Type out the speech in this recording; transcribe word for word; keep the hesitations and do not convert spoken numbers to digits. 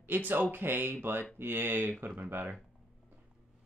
It's okay, but yeah, it could have been better.